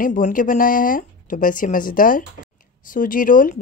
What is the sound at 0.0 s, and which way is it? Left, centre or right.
Speech, left.